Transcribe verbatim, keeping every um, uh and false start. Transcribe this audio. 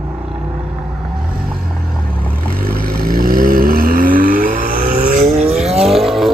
(no speech)